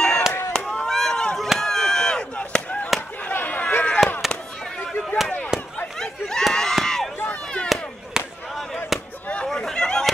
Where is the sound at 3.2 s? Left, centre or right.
Left.